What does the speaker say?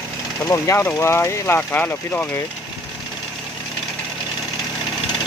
ถ้าล่องยาวนะวายลากขาแล้วพี่น้องเอ้ย